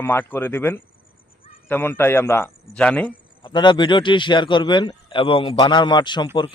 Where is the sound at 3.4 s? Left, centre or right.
Centre.